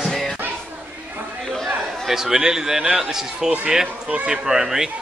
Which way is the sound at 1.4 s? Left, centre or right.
Centre.